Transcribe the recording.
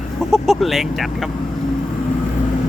แรงจัดครับ